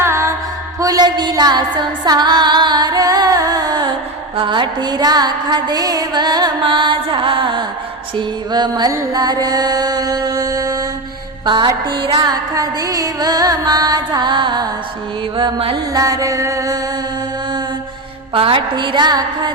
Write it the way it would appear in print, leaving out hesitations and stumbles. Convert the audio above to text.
फुलविला संसार, पाठी राखा देव माझा शिव मल्हार, पाठी राखा देव माझा शिव मल्हार, पाठी राखा.